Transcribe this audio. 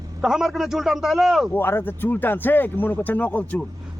তো আমার কেন চুল টানতে এলো? ও আর চুল টানছে, মনে করছে নকল চুল।